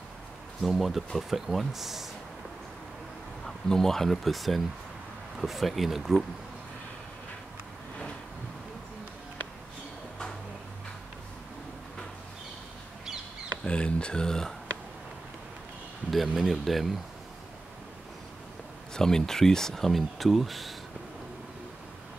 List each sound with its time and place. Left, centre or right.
0.6 s speech: centre
3.4 s speech: centre
13.7 s speech: left
16.1 s speech: centre
18.9 s speech: centre